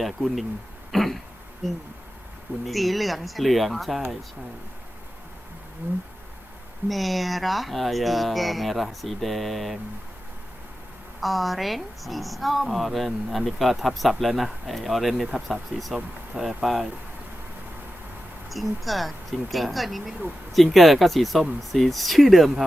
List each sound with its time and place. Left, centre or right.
0.0 s speech: centre
0.9 s cough: centre
2.6 s speech: centre
5.8 s a sound: right
6.8 s speech: centre
11.2 s speech: centre
18.4 s speech: centre